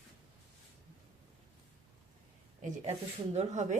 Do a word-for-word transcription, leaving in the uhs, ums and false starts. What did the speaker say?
এই যে এত সুন্দর হবে।